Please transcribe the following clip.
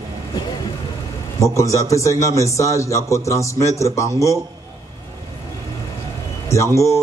Mokonzi apesaki nga message ya kotransmettre bango yango.